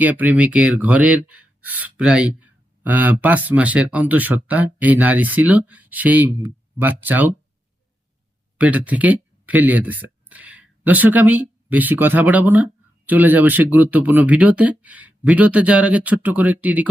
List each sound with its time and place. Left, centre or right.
0.0 s speech: centre
8.5 s speech: centre